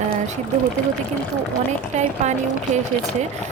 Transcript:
সিদ্ধ হতে হতে কিন্তু অনেকটাই পানি উঠে এসেছে।